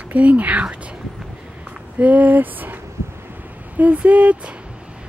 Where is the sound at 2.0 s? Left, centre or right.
Right.